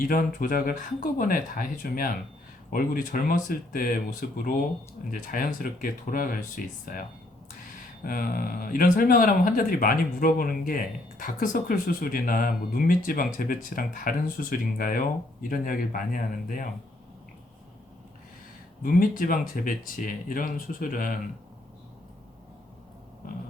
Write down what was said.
이런 조작을 한꺼번에 다 해주면 얼굴이 젊었을 때 모습으로 이제 자연스럽게 돌아갈 수 있어요. 이런 설명을 하면 환자들이 많이 물어보는 게 다크서클 수술이나 뭐 눈밑 지방 재배치랑 다른 수술인가요? 이런 이야기를 많이 하는데요. 눈밑 지방 재배치 이런 수술은